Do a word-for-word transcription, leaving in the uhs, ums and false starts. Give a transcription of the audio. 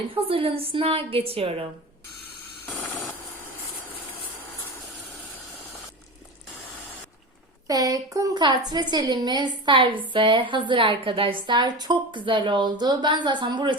Hazırlanışına geçiyorum. Ve kumkat reçelimiz servise hazır arkadaşlar. Çok güzel oldu. Ben zaten bu